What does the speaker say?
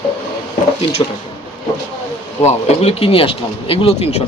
300 টাকা। ওয়াও, এগুলো কি নিয়ে আসলাম? এগুলো 300।